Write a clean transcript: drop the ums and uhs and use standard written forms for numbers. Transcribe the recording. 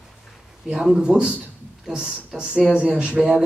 Wir haben gewusst, dass das sehr, sehr schwer